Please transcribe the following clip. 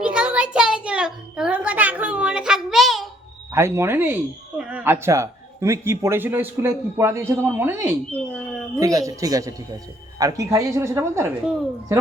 বিকাল করে ছেড়েছিল, তখন কথা এখন মনে থাকবে? ভাই মনে নেই? আচ্ছা, তুমি কি পড়েছিল স্কুলে, কি পড়া দিয়েছে তোমার মনে নেই? ঠিক আছে, ঠিক আছে, ঠিক আছে। আর কি খাইয়েছিল সেটা বলতে পারবে? সেটা।